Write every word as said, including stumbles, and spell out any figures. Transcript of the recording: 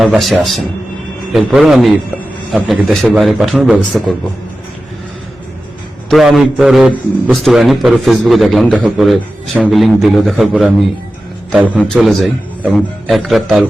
বাসায় আসেন, এরপরে আমি আপনাকে দেশের বাইরে পাঠানোর ব্যবস্থা করব। তো আমি পরে বুঝতে পারিনি, পরে ফেসবুকে দেখলাম, দেখার পরে সে আমাকে লিঙ্ক দিল, দেখার পরে আমি তার ওখানে চলে যাই এবং এক রাত তার।